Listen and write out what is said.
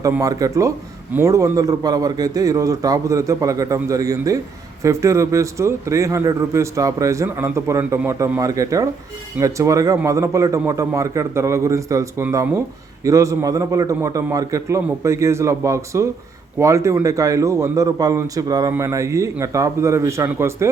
మార్కెట్లో 300 రూపాయల వరకు అయితే ఈరోజు టాప్ ధర అయితే పలకటం జరిగింది. ₹50 to ₹300 top price in Anantapuram tomato market. ఇంకా చివరగా మదనపల్లి టమోటా మార్కెట్ ధరల గురించి తెలుసుకుందాము. ఈరోజు మదనపల్లి టమోటా మార్కెట్లో 30 కేజీల బాక్సు క్వాలిటీ ఉండే కాయలు 100 రూపాయల నుంచి ప్రారంభమైనాయి. ఇంకా టాప్ ధర విషయానికి వస్తే.